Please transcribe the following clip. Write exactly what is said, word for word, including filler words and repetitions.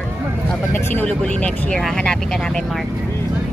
Oh, pag nagsinulog uli next year, hahanapin ka namin, Mark.